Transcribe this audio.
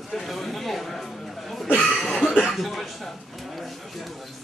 Это новое. Еще 2 часа.